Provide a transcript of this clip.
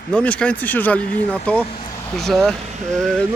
No mieszkańcy się żalili na to, że no,